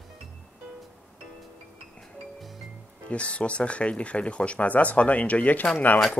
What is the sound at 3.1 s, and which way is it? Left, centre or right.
Speech, left.